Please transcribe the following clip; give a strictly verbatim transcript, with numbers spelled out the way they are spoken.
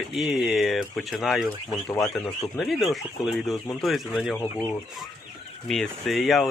І починаю монтувати наступне відео, щоб коли відео змонтується, на нього було місце. І я.